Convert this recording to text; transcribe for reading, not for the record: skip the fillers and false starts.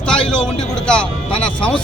స్థాయిలో ఉండి కూడా తన సంస్థ.